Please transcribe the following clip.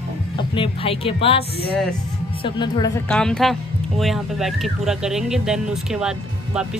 अपने भाई के पास। Yes. अपना थोड़ा सा काम था, वो यहाँ पे बैठ के पूरा करेंगे, then उसके बाद वापस।